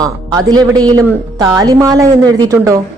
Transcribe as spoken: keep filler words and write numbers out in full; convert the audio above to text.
അതിലെവിടെയും താലിമാല എന്ന് എഴുതിയിട്ടുണ്ടോ?